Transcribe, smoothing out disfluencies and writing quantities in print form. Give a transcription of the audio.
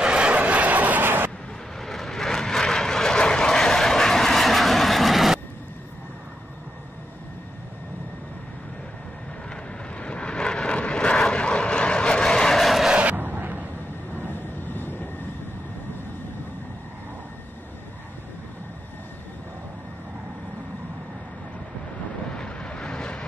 (no speech)